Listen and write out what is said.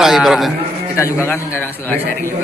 Lah ibaratnya. Kita juga kan kadang suka sharing juga.